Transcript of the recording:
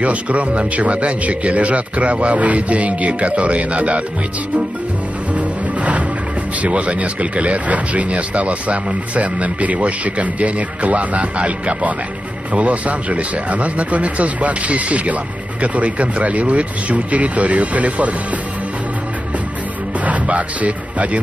Ее скромном чемоданчике лежат кровавые деньги, которые надо отмыть. Всего за несколько лет Вирджиния стала самым ценным перевозчиком денег клана Аль Капоне. В Лос-Анджелесе она знакомится с Багси Сигелом, который контролирует всю территорию Калифорнии. Багси – один